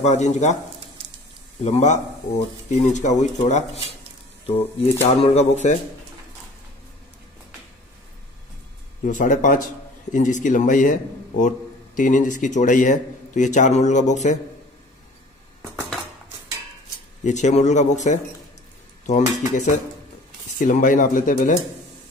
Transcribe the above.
5 inch का लंबा और 3 इंच का वही चौड़ा। तो ये 4 मॉडल का बॉक्स है जो 5.5 इंच इसकी लंबाई है और 3 इंच इसकी चौड़ाई है। तो ये 4 मॉडल का बॉक्स है। ये 6 मॉडल का बॉक्स है। तो हम इसकी लंबाई नाप लेते हैं पहले।